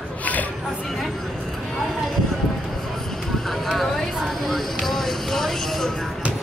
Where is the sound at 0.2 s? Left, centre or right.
Left.